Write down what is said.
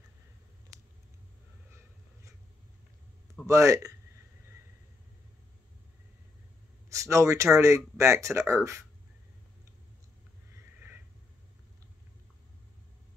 But it's no returning back to the earth.